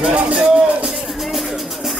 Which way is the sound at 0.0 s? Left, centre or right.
Right.